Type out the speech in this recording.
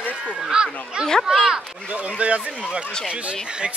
Ich hab nicht. Onu da yazayım mı? Bak 300.